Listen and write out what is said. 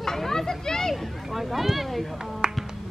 Well, I got it like.